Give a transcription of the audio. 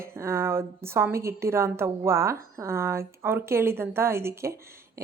ಸ್ವಾಮಿಗೆ ಇಟ್ಟಿರೋ ಅಂಥ ಹೂವು ಅವ್ರು ಕೇಳಿದಂಥ ಇದಕ್ಕೆ.